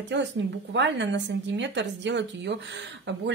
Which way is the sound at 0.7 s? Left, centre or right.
Right.